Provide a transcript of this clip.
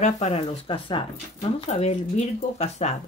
Ahora para los casados. Vamos a ver Virgo casado.